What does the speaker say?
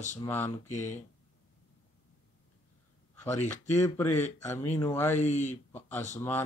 اسمان کې. فرښتې پرې امین وایي په اسمان.